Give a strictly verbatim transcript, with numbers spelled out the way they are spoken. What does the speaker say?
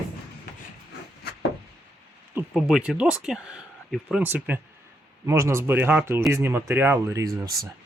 Тут побиті доски, і, в принципі, можна зберігати різні матеріали, різне все.